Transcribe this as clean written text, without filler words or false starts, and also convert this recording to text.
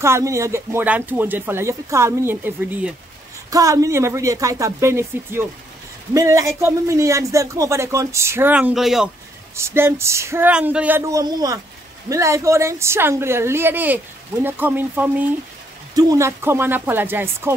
Call mi name, yuh get more than 200 followers. Yuh fi call mi name every day. Call mi name every day, 'cause it a benefit yuh. Mi like how mi minions dem come over deh come strangle yuh. Dem strangle yuh, do more. Mi like how dem strangle yuh. Lady, when yuh coming for me, do not come and apologize. Come.